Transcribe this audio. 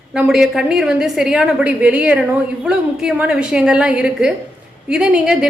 நம்முடைய கண்ணீர் வந்து சரியானபடி வெளியேறணும். இவ்வளோ முக்கியமான விஷயங்கள்லாம் இருக்குது. இதை நீங்கள்